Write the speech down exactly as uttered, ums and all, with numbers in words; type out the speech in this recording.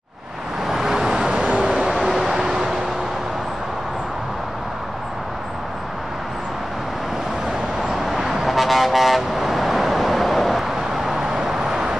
(no speech)